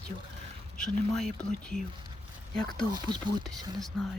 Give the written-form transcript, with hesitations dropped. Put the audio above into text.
Що немає плодів. Як того позбутися, не знаю.